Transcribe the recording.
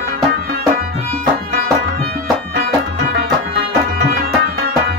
(no speech)